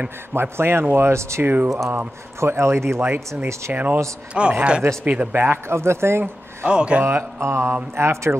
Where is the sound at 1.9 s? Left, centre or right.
Right.